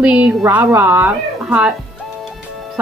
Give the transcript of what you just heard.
League, rah rah, hot.